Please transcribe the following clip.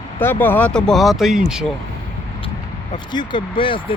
Та багато-багато іншого. Автівка без